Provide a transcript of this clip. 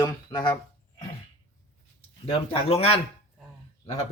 มนะครับ เดิมจากโรงงาน จ้า นะครับ